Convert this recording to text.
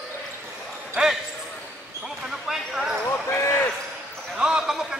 ¡Ey! ¿Cómo que no cuenta? ¡Rebotes! No, ¿cómo que